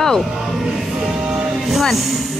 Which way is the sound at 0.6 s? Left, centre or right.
Centre.